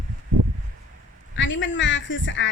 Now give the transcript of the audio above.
อันนี้มันมาคือสะอาด